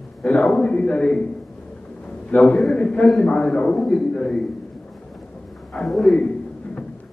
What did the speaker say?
العقود الإدارية، لو جينا نتكلم عن العقود الإدارية هنقول إيه؟